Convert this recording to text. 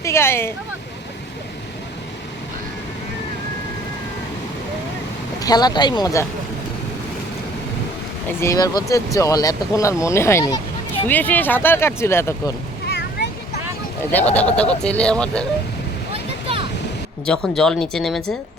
গায়ে খেলাটাই মজা। এই যে এবার বলছে চল, এতক্ষণ আর মনে হয়নি, শুয়ে শুয়ে সাঁতার কাটছিল এতক্ষণ। দেখো দেখো দেখো ছেলে আমার, দেখো। যখন জল নিচে নেমেছে।